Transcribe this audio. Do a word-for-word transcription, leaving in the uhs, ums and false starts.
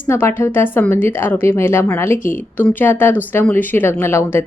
न पाठवता संबंधित आरोपी महिला म्हणाले की, तुमच्या आता दुसऱ्या मुलीशी लग्न लावून देते.